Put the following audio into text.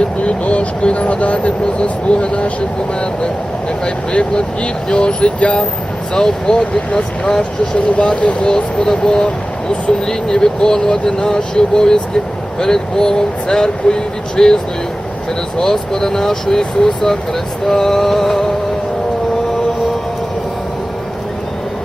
Дошкою нагадати про заслуги наших померлих. Нехай приклад їхнього життя заохотить нас краще шанувати Господа Бога, у сумлінні виконувати наші обов'язки перед Богом, церквою і вітчизною, через Господа нашого Ісуса Христа.